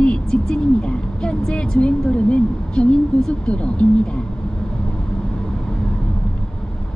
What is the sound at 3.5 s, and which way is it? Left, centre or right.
Speech, left.